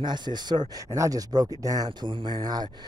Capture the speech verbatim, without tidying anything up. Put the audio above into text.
And I said, sir, and I just broke it down to him, man. I,